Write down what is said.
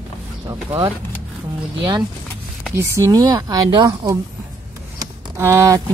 Copot. Kemudian di sini ada.